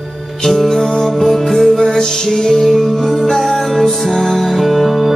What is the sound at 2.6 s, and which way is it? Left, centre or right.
Music, centre.